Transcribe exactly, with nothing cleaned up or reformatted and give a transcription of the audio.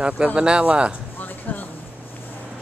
Chocolate vanilla. On a cone.